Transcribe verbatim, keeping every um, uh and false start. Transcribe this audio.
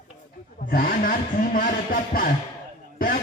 जाणार सीमा रेखा पार. त्या.